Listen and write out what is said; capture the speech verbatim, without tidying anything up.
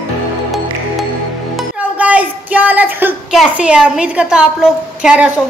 Guys क्या हालत, कैसे है? उम्मीद करता आप लोग खैर।